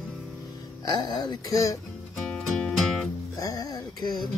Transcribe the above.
Alley cat, alley cat.